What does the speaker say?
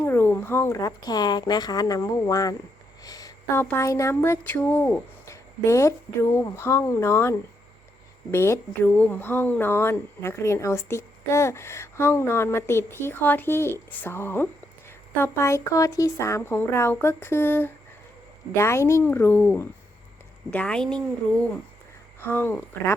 Room ห้องรับแขกนะคะ number one ต่อไป number two bedroom ห้องนอน bedroom ห้องนอน นักเรียนเอาสติกเกอร์ห้องนอนมาติดที่ข้อที่ 2 ต่อไปข้อที่ 3 ของเราก็คือ dining room dining room ห้องรับ